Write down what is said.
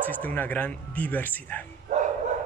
Existe una gran diversidad.